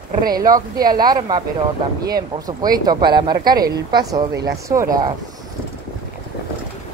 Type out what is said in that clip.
Reloj de alarma, pero también, por supuesto, para marcar el paso de las horas.